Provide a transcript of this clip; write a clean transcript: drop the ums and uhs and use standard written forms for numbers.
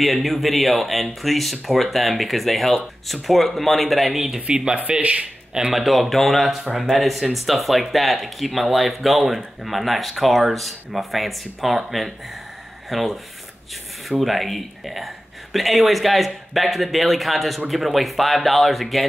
Be a new video, and please support them because they help support the money that I need to feed my fish and my dog Donuts for her medicine, stuff like that, to keep my life going, and my nice cars, and my fancy apartment, and all the food I eat. Yeah. But anyways, guys, back to the daily contest. We're giving away $5 again.